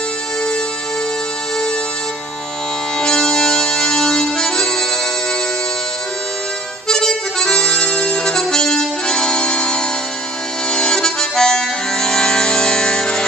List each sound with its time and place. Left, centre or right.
3.0 s music: centre
6.9 s accordion: centre
10.7 s music: centre